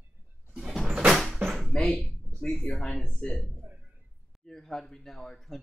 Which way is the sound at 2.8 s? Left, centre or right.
Centre.